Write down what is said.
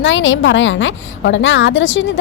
നയനയും പറയാണ്. ഉടനെ ആദർശിന് ഇത്